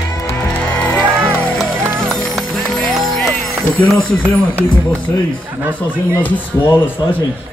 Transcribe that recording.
O que nós fizemos aqui com vocês, nós fazemos nas escolas, tá, gente?